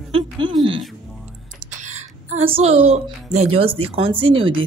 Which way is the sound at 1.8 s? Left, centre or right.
Right.